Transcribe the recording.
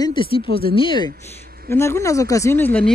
Diferentes tipos de nieve. En algunas ocasiones la nieve.